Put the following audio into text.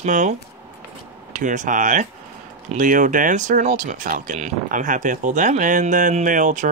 Mo, Tuner's High, Leo Dancer, and Ultimate Falcon. I'm happy I pulled them, and then the Ultra